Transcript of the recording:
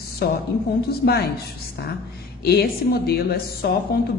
Só em pontos baixos, tá? Esse modelo é só ponto